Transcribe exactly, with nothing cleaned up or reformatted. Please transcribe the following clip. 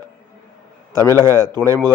தமிழக துணை முதல்.